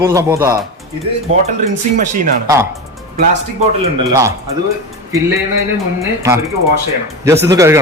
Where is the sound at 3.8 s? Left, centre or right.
Centre.